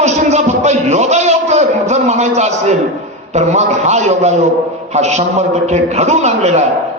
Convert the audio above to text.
गोष्टींचा फक्त योगायोग जर म्हणायचा असेल तर मग हा योगायोग हा 100% घडून आणलेला आहे.